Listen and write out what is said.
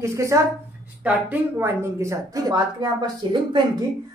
किसके साथ, starting winding के साथ, ठीक है। बात करें यहाँ पर सीलिंग फैन की,